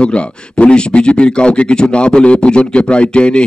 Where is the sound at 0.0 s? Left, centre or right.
Left.